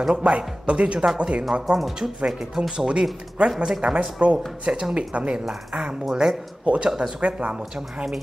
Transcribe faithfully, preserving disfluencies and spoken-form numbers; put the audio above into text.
Vlog bảy. Đầu tiên chúng ta có thể nói qua một chút về cái thông số đi. Red Magic tám S Pro sẽ trang bị tấm nền là AMOLED, hỗ trợ tần số quét là một trăm hai mươi.